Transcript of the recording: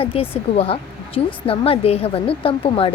ಮಧ್ಯೆ ಸಿಗುವ ಜ್ಯೂಸ್ ನಮ್ಮ ದೇಹವನ್ನು ತಂಪು ಮಾಡುತ್ತದೆ.